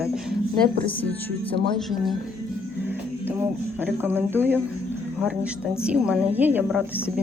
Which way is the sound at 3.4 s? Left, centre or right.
Centre.